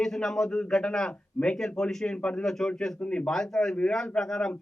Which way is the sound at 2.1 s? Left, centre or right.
Left.